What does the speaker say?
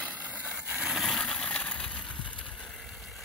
(no speech)